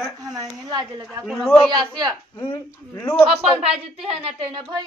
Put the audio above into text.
हमरा नहीं लाज लगे अपना भैया से। लोक अपन भाई जीते है ना तेने भैया।